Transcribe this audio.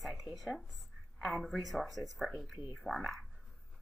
Citations and resources for APA format.